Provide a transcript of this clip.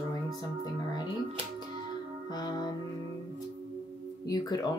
Drawing something already. You could own.